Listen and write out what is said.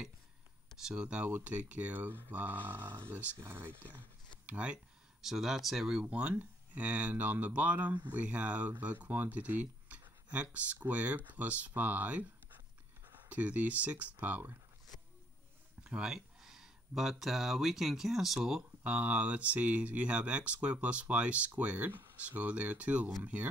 So that will take care of this guy right there. All right, so that's everyone. And on the bottom we have a quantity x squared plus 5 to the sixth power. All right, but we can cancel. Let's see, you have x squared plus 5 squared, so there are two of them here.